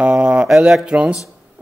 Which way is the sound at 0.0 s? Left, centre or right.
Centre.